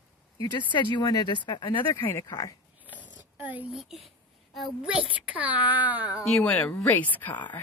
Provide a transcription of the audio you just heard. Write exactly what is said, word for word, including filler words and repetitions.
You just said you wanted a spe- another kind of car. A, a race car. You want a race car.